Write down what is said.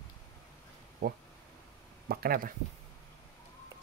Ủa, bật cái nào ta?